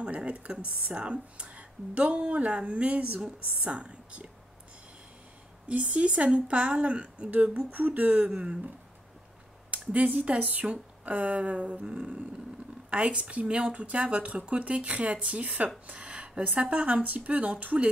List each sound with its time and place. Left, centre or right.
0.1 s speech: right
5.7 s speech: right
7.7 s speech: right
9.7 s speech: right
15.9 s a sound: right
16.7 s speech: right